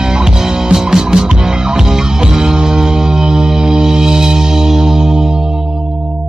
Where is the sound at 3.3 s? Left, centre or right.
Centre.